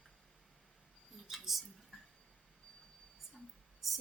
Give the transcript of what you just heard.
Etc.